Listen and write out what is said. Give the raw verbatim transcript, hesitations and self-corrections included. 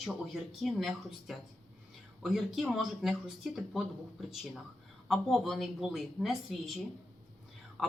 Що огірки не хрустять. Огірки можуть не хрустіти по двох причинах. Або вони були не свіжі,